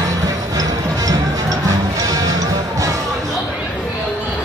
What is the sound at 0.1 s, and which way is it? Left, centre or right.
Music, right.